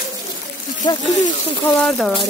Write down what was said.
8 sumkalar da var.